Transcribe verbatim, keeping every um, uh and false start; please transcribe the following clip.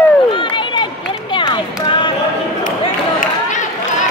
Come on, Aiden. Get him down. There you go, Brock.